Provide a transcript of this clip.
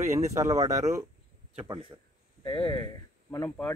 ఎన్నిసార్లు వాడారు చెప్పండి సార్. అంటే మనం.